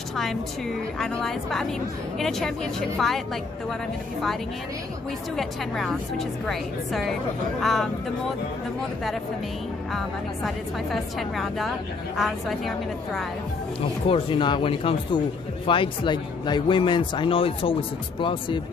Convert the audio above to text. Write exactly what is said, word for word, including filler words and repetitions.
Time to analyze, but I mean, in a championship fight like the one I'm going to be fighting in, we still get ten rounds, which is great. So um, the more, the more the better for me. Um, I'm excited. It's my first ten rounder, um, so I think I'm going to thrive. Of course, you know, when it comes to fights like, like women's, I know it's always explosive.